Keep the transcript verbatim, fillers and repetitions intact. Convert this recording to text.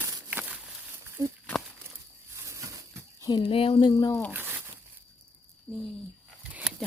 อึ๊บ เห็นแล้วหนึ่งหน่อ นี่ เดี๋ยว